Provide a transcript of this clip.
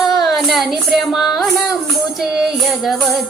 నని ప్రమాణంబు చేయగవచ్చు.